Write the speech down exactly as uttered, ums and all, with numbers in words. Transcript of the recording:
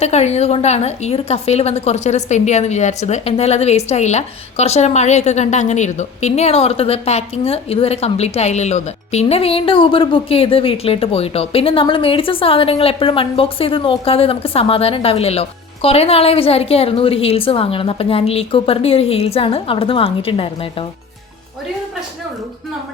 കഴിഞ്ഞത് കൊണ്ടാണ് ഈ ഒരു കഫേയിൽ വന്ന് കുറച്ചു നേരം സ്പെൻഡ് ചെയ്യാമെന്ന് വിചാരിച്ചത്. എന്തായാലും അത് വേസ്റ്റ് ആയില്ല. കുറച്ചു നേരം മഴയൊക്കെ കണ്ട് അങ്ങനെ ഇരുന്നു. പിന്നെയാണ് ഓർത്തത് പാക്കിങ് ഇതുവരെ കംപ്ലീറ്റ് ആയില്ലല്ലോ എന്ന്. പിന്നെ വീണ്ടും ഊബർ ബുക്ക് ചെയ്ത് വീട്ടിലോട്ട് പോയിട്ടോ. പിന്നെ നമ്മൾ മേടിച്ച സാധനങ്ങൾ എപ്പോഴും അൺബോക്സ് ചെയ്ത് നോക്കാതെ നമുക്ക് സമാധാനം ഉണ്ടാവില്ലല്ലോ. കുറേ നാളെ വിചാരിക്കായിരുന്നു ഒരു ഹീൽസ് വാങ്ങണം. അപ്പം ഞാൻ ലീ കൂപ്പറിന്റെ ഈ ഒരു ഹീൽസ് ആണ് അവിടെ നിന്ന് വാങ്ങിയിട്ടുണ്ടായിരുന്നത് കേട്ടോ. ഒരേ ഒരു പ്രശ്നമേ ഉള്ളൂ, നമ്മുടെ.